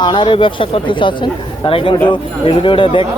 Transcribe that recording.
আনারের ব্যবসা করতে চাচ্ছেন তারা কিন্তু এই ভিডিওটা।